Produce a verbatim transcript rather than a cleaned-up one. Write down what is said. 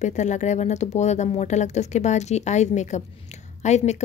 बेहतर लग रहा है, वरना तो बहुत ज़्यादा मोटा लगता है। उसके बाद जी eyes makeup, eyes makeup.